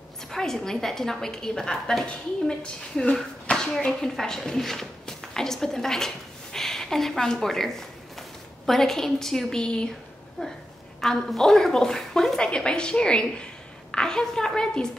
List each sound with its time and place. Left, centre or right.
0.3 s a woman's voice: centre